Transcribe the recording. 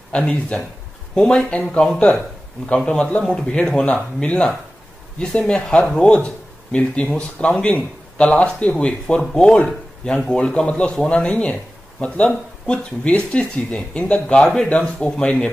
Anees Jung. Whom I encounter, encounter मतलब मुठभेड़ होना, मिलना, जिसे मैं हर रोज मिलती हूँ, स्क्राउंगिंग तलाशते हुए, फॉर गोल्ड, यहाँ गोल्ड का मतलब सोना नहीं है, मतलब कुछ वेस्टेज चीजें, in the garbage dumps of my.